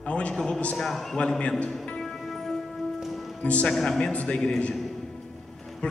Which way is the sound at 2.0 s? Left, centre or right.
Centre.